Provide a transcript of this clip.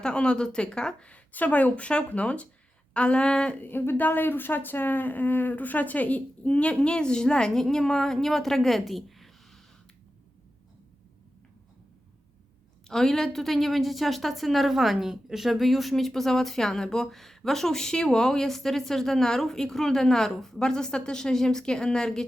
Ona dotyka, trzeba ją przełknąć, ale jakby dalej ruszacie i nie jest źle, nie ma tragedii. O ile tutaj nie będziecie aż tacy narwani, żeby już mieć pozałatwiane, bo waszą siłą jest rycerz denarów i król denarów. Bardzo statyczne ziemskie energie.